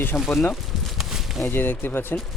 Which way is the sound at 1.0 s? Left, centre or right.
Centre.